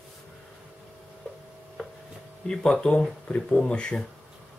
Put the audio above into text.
И потом при помощи